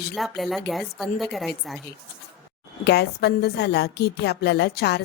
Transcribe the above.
आपल्याला गॅस बंद करायचा आहे. गॅस बंद झाला की इथे आपल्याला 4